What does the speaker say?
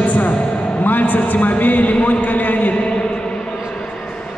Мальцев Тимофей, Лимонько Леонид.